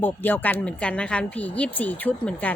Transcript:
บบเดียวกันเหมือนกันนะคะพี่24 ชุดเหมือนกัน